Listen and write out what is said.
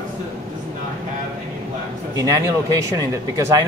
Does not have any black In any location, because I